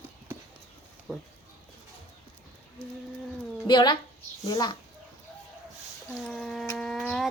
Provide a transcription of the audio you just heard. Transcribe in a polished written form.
เบลล่ะเบลล่ะ ปา